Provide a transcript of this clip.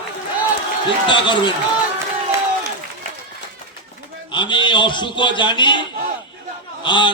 চিন্তা করবেন না। আমি অসুখও জানি আর।